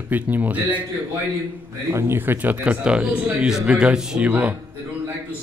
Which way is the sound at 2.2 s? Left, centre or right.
Right.